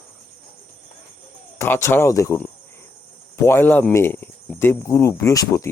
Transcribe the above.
তাছাড়াও দেখুন, 1 মে দেবগুরু বৃহস্পতি।